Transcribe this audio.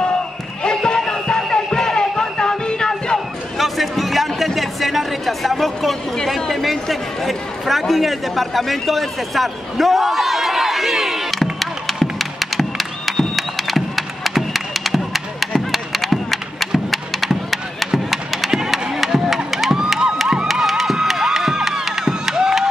El que no se quiere contaminación. Los estudiantes del SENA rechazamos contundentemente el fracking en el departamento del Cesar. ¡No!